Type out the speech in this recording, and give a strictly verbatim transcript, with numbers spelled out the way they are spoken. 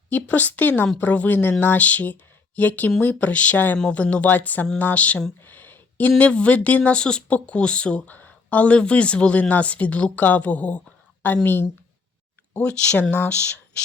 І прости нам провини наші, які ми прощаємо винуватцям нашим, і не введи нас у спокусу, але визволи нас від лукавого. Амінь. Отче наш,